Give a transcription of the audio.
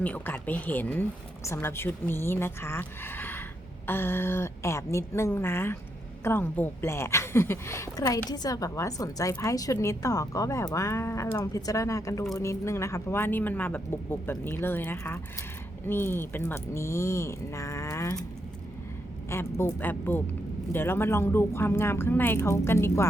มีโอกาสไปเห็นสำหรับชุดนี้นะคะ แอบนิดนึงนะ กล่องบุบแหละ ใครที่จะแบบว่าสนใจไพ่ชุดนี้ต่อก็แบบว่าลองพิจารณากันดูนิดนึงนะคะ เพราะว่านี่มันมาแบบบุบๆแบบนี้เลยนะคะ นี่เป็นแบบนี้นะ แอบบุบแอบบุบ เดี๋ยวเรามาลองดูความงามข้างในเขากันดีกว่า